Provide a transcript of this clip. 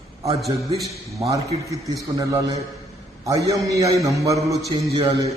ఆ జగదీష్ మార్కెట్కి తీసుకుని వెళ్ళాలి, IMEI నంబర్లు చేంజ్ చేయాలి.